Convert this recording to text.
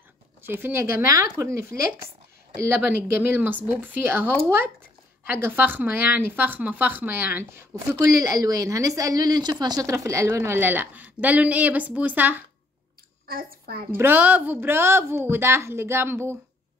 شايفين يا جماعة كورن فليكس، اللبن الجميل مصبوب فيه اهوت، حاجة فخمة يعني، فخمة فخمة يعني، وفي كل الألوان. هنسأل لولي نشوفها شاطرة في الألوان ولا لا. ده لون إيه يا بسبوسة؟ أصفر. برافو برافو. وده اللي جنبه؟